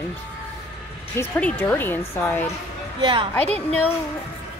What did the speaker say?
He's pretty dirty inside. Yeah. I didn't know.